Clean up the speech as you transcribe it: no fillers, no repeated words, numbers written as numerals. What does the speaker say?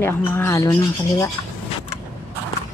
Hindi ako makahalo ng kaliwa.